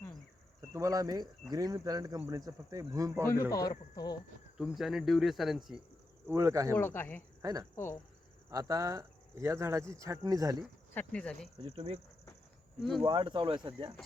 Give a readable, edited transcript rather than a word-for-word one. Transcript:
तर तुम्हाला आम्ही ग्रीन प्लॅनेट कंपनीचं फक्त एक भूमी पॉवर दिलं भूमी पॉवर होतं. फक्त, हो. तुमची आणि डिवरे सरांची ओळख आहे ओळख आहे. है ना? हो. आता ह्या झाडाची छाटणी झाली. छाटणी झाली. म्हणजे तुम्ही जी वाढ चालू आहे सध्या.